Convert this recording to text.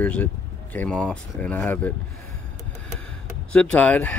It came off, and I have it zip tied.